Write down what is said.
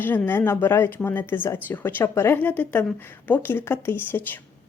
Не набирають монетизацію, хоча перегляди там по кілька тисяч.